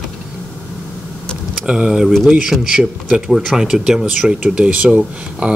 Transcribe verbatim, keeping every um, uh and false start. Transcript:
uh, relationship that we're trying to demonstrate today. So uh,